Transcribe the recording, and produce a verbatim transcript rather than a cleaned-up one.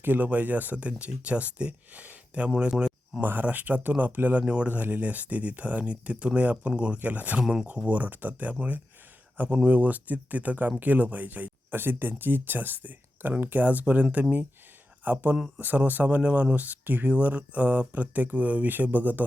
केलं पाहिजे असं त्यांची इच्छा असते. त्यामुळे महाराष्ट्रातून आपल्याला निवड झालेली असते तिथं आणि तिथूनही आपण घोळ केला तर मग खूप ओरडतात. त्यामुळे आपण व्यवस्थित तिथं काम केलं पाहिजे अशी त्यांची इच्छा असते. कारण की आजपर्यंत मी आपण सर्वसामान्य माणूस टी व्हीवर प्रत्येक विषय बघत.